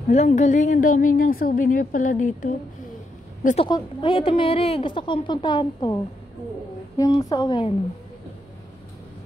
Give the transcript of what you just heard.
Wala, ang galing. Ang dami niyang souvenir pala dito. Gusto ko, ay, Ate Mary, gusto kong puntahan to. Oo. Yung sa Ueno.